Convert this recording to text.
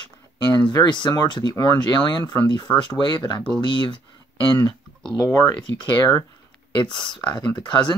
and is very similar to the orange alien from the first wave, and I believe in lore, if you care, it's, I think, the cousin.